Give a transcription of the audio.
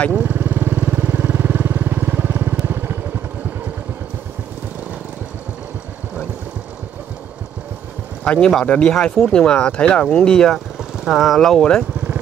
Anh ấy bảo là đi 2 phút nhưng mà thấy là cũng đi lâu rồi đấy.